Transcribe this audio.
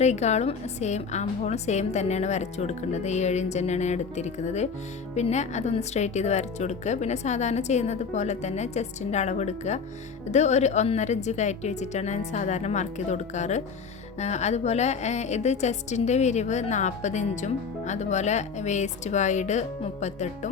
റിഗാളും same ആം ഹോളും same തന്നെയാണ് വരച്ചു കൊടുക്കേണ്ടത്. 7 ഇഞ്ച് തന്നെയാണ് എടുത്തിരിക്കുന്നത്. പിന്നെ അതൊന്ന് സ്ട്രൈറ്റ് ചെയ്ത് വരച്ചു കൊടുക്കുക. പിന്നെ സാധാരണ ചെയ്യുന്നത് പോലെ തന്നെ ചെസ്റ്റിന്റെ അളവെടുക്കുക. ഇത് ഒരു 1.5 ഇഞ്ച് കയറ്റി വെച്ചിട്ടാണ് ഞാൻ സാധാരണ മാർക്ക് ചെയ്ത് കൊടുക്കാറ്. അതുപോലെ ഇത് ചെസ്റ്റിന്റെ വിരിവ് 40 ഇഞ്ചും അതുപോലെ വേസ്റ്റ് വൈഡ് 38ഉം.